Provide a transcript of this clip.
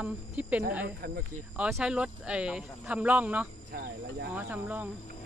ที่เป็น ใช้รถคันเมื่อกี้ อ๋อใช้รถไอ้ทำร่องเนาะ ใช่ระยะ อ๋อทำร่อง